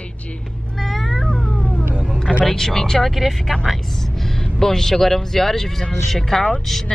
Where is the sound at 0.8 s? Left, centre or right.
Centre.